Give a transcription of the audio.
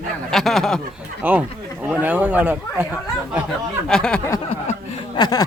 เอาวันไหนว่าเอาเลย